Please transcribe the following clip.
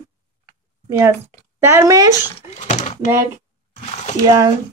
Mi az? Termés, meg ilyen.